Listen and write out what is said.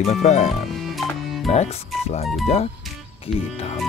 My friend. Next, selanjutnya kita.